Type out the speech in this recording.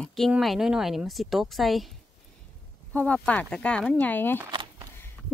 กิ่งไม้น้อยๆ นี่มันสิตกใส่ เพราะว่าปากตะกร้ามันใหญ่ไง